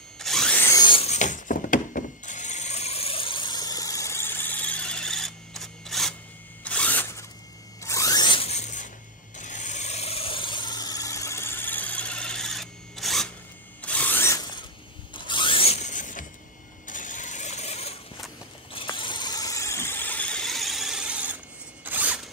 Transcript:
(no speech)